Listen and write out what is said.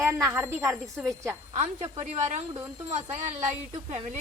यांना हार्दिक हार्दिक शुभेच्छा. आमच्या परिवाराकडून तुम्हा सगळ्यांना युट्यूब फॅमिली.